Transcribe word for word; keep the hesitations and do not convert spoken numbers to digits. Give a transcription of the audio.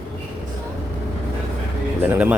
Wala nang laman.